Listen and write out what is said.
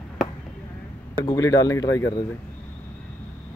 Googly डालने की try कर रहे थे।